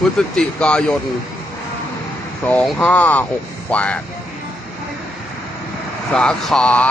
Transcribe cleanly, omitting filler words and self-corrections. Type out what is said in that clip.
พฤศจิกายน 2568 สาขา